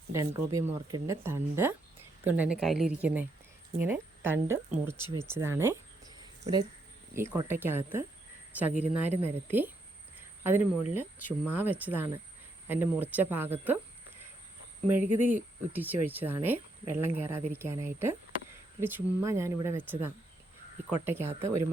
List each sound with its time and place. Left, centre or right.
0.1 s speech: centre
6.1 s a sound: centre
7.2 s speech: centre
15.0 s speech: right
15.7 s speech: centre